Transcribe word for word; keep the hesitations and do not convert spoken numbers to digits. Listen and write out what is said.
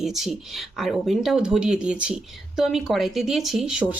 দিয়েছি আর ওভেনটাও ধরিয়ে দিয়েছি। তো আমি কড়াইতে দিয়েছি সরষে।